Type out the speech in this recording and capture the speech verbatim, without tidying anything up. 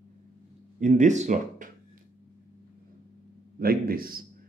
in this slot like this.